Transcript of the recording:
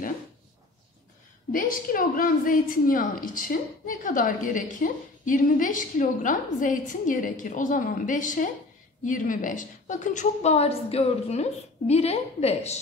5 kilogram zeytinyağı için ne kadar gerekir? 25 kilogram zeytin gerekir. O zaman 5'e 25. Bakın çok bariz gördünüz. 1'e 5.